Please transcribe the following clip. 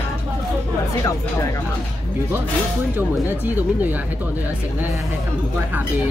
絲豆腐就係咁啦。如果觀眾們咧知道邊度有喺多倫多有得食咧，係唔該下邊。